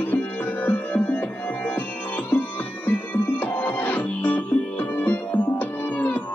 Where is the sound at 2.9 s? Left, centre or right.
Left.